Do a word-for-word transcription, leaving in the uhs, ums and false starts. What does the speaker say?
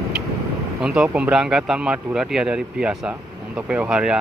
Untuk pemberangkatan Madura di hari-hari biasa, untuk P O hari.